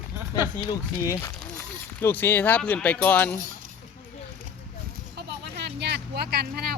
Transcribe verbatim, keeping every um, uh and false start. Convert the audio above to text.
แม่สีลูกสี ลูกสีท่าพื้นไปก่อน เขาบอกว่าห้ามญาติหัวกันพะนะ